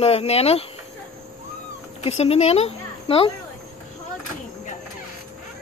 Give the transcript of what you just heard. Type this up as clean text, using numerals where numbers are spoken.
Nana? Give some to Nana? No?